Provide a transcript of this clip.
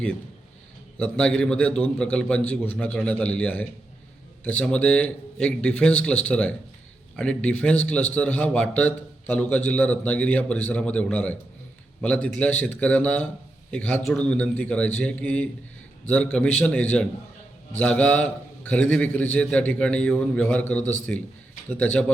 रत्नागिरीमध्ये दोन प्रकल्पांची घोषणा करण्यात आलेली आहे. त्याच्यामध्ये एक डिफेन्स क्लस्टर आहे आणि डिफेन्स क्लस्टर हा वाटद, तालुका जिल्हा रत्नागिरी ह्या परिसरामध्ये होणार आहे. मला तिथल्या शेतकऱ्यांना एक हात जोडून विनंती करायची आहे की जर कमिशन एजंट जागा खरेदी विक्रीचे त्या ठिकाणी येऊन व्यवहार करत असतील तर त्याच्यापासून.